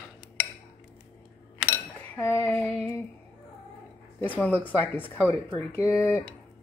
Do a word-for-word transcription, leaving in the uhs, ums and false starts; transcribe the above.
Okay. This one looks like it's coated pretty good.